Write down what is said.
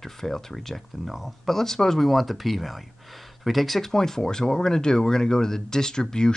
Fail to reject the null. But let's suppose we want the p-value. So we take 6.4. So what we're going to do, we're going to go to the distribution.